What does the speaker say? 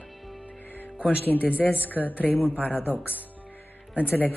Conștientizez că trăim un paradox. Înțeleg.